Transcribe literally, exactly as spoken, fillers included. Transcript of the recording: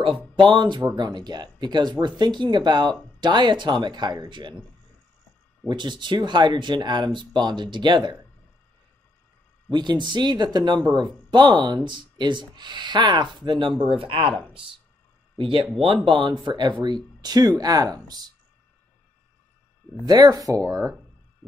Of bonds we're going to get, because we're thinking about diatomic hydrogen, which is two hydrogen atoms bonded together. We can see that the number of bonds is half the number of atoms. We get one bond for every two atoms. Therefore,